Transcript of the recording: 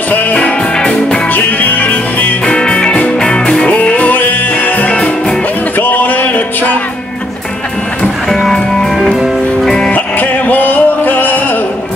She's good to me. Oh yeah, caught in a trap. I can't walk out.